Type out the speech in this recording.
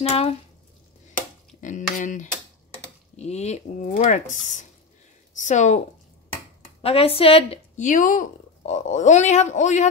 Now, and then it works. So like I said, all you have